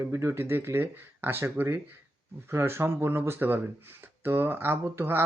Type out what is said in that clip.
ভিডিওটি দেখলে আশা করি সম্পূর্ণ বুঝতে পারবেন। তো আবু তোহা।